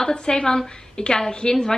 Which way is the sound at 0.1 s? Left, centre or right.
Left.